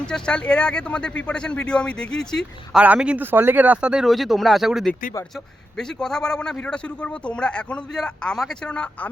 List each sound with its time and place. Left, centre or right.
0.1 s a man's voice: centre
2.8 s speech: centre
3.2 s speech: right; by 4.0 s centre
4.0 s speech: centre
5.7 s a man's voice: centre